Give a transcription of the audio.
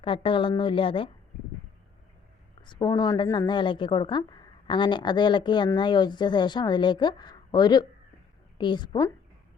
കട്ടകളൊന്നുമില്ലാതെ spoon കൊണ്ട് നന്നായി ഇളക്കി കൊടുക്കാം. അങ്ങനെ അത് ഇളക്കി നന്നായി യോജിച്ച ശേഷം അതിലേക്ക് 1 ടീസ്പൂൺ.